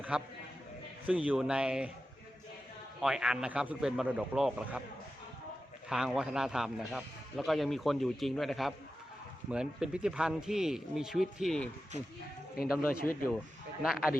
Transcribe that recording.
ครับ ซึ่งอยู่ใน ออยอันนะครับ ซึ่งเป็นมรดกโลกนะครับ ทางวัฒนธรรมนะครับ แล้วก็ยังมีคนอยู่จริงด้วยนะครับ เหมือนเป็นพิพิธภัณฑ์ที่มีชีวิตที่ ยังดำเนินชีวิตอยู่ณอดีต